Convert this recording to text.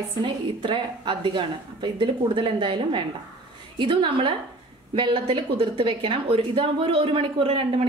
റൈസിന് ഇത്ര അധികമാണ്. അപ്പൊ ഇതിൽ കൂടുതൽ എന്തായാലും വേണ്ട. ഇതും നമ്മൾ വെള്ളത്തിൽ കുതിർത്ത് വെക്കണം. ഇതാകുമ്പോൾ ഒരു മണിക്കൂർ 2 മണിക്കൂർ.